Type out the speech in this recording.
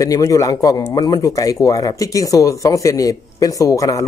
แต่นี่มันอยู่หลังกล้อง มันอยู่ไกลกว่าครับ ที่จริงโซ่สองเส้นนี่เป็นโซ่ขนาด